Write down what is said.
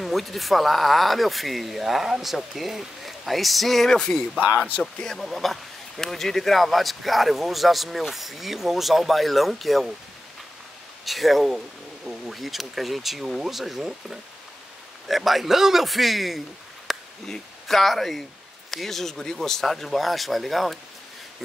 Muito de falar, ah, meu filho, ah, não sei o quê. Aí sim, meu filho, bah, não sei o quê, bababá. E no dia de gravar, disse, cara, eu vou usar esse meu filho, vou usar o bailão, que é o ritmo que a gente usa junto, né? É bailão, meu filho! E, cara, e fiz os guri gostaram de baixo, vai legal, hein?